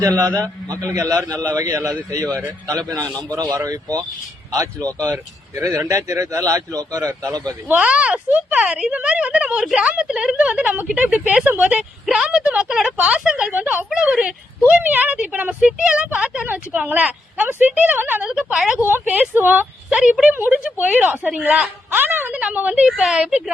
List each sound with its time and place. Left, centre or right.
0.4 s a man's voice: right
7.8 s speech: centre
11.4 s a woman's voice: right
12.0 s speech: centre
13.5 s a woman's voice: right
13.9 s speech: centre
14.7 s a woman's voice: right
18.5 s speech: centre
18.9 s a woman's voice: right
19.9 s speech: centre
20.3 s a woman's voice: right